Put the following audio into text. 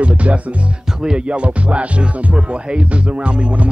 Iridescence, clear yellow flashes and purple hazes around me when I'm